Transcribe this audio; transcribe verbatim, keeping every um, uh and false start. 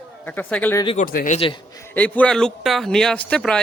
একটা cycle ready করতে, এই যে এই পুরা লুকটা নিয়ে আসতে প্রায়।